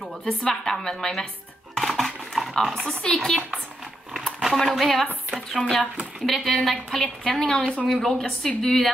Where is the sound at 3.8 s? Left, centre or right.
Centre.